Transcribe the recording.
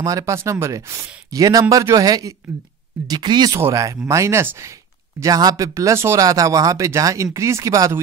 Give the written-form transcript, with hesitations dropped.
हमारे पास नंबर है, ये नंबर जो है डिक्रीज हो रहा है, माइनस, जहां पे प्लस हो रहा था वहां पे जहां इंक्रीज की बात हुई।